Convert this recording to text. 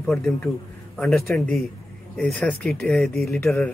For them to understand the Sanskrit, the literary.